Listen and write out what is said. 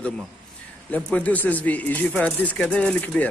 هذوما. 1.2 16 V يجي فيها ال disque هذايا الكبير.